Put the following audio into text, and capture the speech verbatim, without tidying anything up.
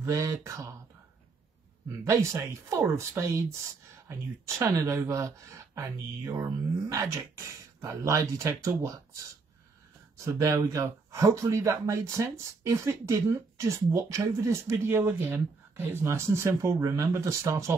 Their card. And they say four of spades, and you turn it over, and you're magic. The lie detector works. So there we go. Hopefully that made sense. If it didn't, just watch over this video again. Okay, it's nice and simple. Remember to start off.